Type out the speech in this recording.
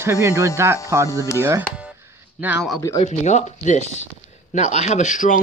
Hope you enjoyed that part of the video. Now I'll be opening up this. Now I have a strong